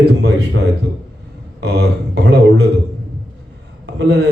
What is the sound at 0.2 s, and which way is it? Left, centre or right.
Speech, right.